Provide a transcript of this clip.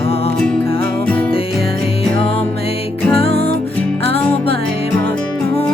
อบเขาแต่อย่าให้ยอมให้เขาเอาไปหมดหั